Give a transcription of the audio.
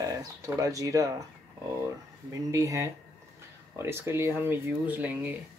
थोड़ा जीरा और भिंडी है, और इसके लिए हम यूज़ लेंगे।